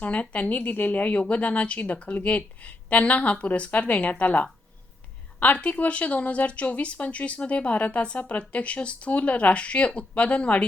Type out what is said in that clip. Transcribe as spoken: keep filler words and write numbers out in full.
त्यांनी दिलेल्या योगदानाची दखल घेत त्यांना हा पुरस्कार देण्यात आला. आर्थिक वर्ष दोन हजार चोवीस पंचवीसमध्ये भारताचा प्रत्यक्ष स्थूल राष्ट्रीय उत्पादन वाढी.